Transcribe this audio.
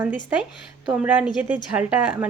হামানদিস্তায়। তোমরা নিজেদের ঝালটা মানে।